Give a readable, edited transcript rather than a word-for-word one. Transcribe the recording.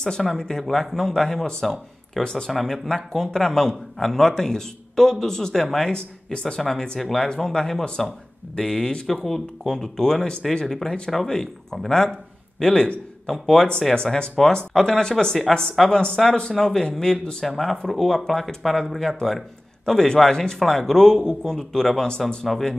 Estacionamento irregular que não dá remoção, que é o estacionamento na contramão. Anotem isso. Todos os demais estacionamentos irregulares vão dar remoção, desde que o condutor não esteja ali para retirar o veículo. Combinado? Beleza. Então pode ser essa a resposta. Alternativa C, avançar o sinal vermelho do semáforo ou a placa de parada obrigatória. Então veja, o agente flagrou o condutor avançando o sinal vermelho.